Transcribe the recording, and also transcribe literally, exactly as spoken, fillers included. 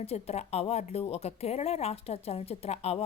చలనచిత్ర అవార్డులు, ఒక కేరళ రాష్ట్ర చలనచిత్ర అవార్డు.